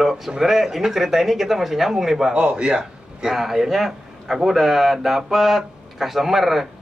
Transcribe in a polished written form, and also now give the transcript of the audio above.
Sebenarnya ini cerita ini kita masih nyambung nih, Bang. Oh iya. Oke. Nah, akhirnya aku udah dapet customer.